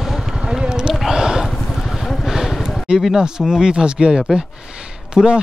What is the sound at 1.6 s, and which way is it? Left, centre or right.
Vehicle, centre.